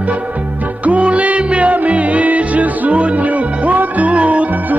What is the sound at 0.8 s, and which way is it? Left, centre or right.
Music, right.